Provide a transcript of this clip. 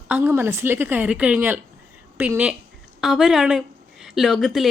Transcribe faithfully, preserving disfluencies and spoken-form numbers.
അങ്ങ് മനസ്സിലേക്ക് കയറിക്കഴിഞ്ഞാൽ പിന്നെ അവരാണ് ലോകത്തിലെ.